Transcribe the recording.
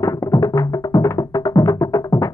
(no speech)